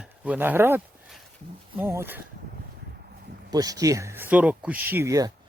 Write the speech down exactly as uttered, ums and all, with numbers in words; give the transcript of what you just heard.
Виноград. Ну, от. Почти сорок кущів я.